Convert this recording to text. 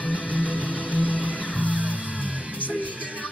(no speech)